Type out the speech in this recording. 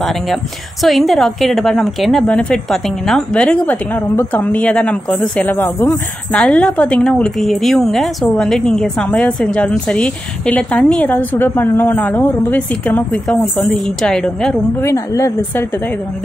பாருங்கள். ஸோ இந்த ராக்கெட் அடுப்பால் நமக்கு என்ன பெனிஃபிட் பார்த்தீங்கன்னா, விறகு பார்த்திங்கன்னா ரொம்ப கம்மியாக தான் நமக்கு வந்து செலவாகும். நல்லா பார்த்திங்கன்னா உங்களுக்கு எரியுங்க. ஸோ வந்து நீங்கள் சமையல் செஞ்சாலும் சரி, இல்லை தண்ணி ஏதாவது சுட பண்ணணுன்னாலும் ரொம்பவே சீக்கிரமாக குயிக்காக உங்களுக்கு வந்து ஹீட் ஆகிடுங்க. ரொம்பவே நல்ல ரிசல்ட்டு தான் இது வந்து.